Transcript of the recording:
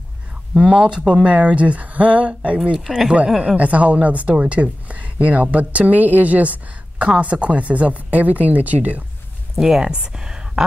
Multiple marriages, huh? Like me. But that's a whole nother story too. You know, but to me, it's just consequences of everything that you do. Yes.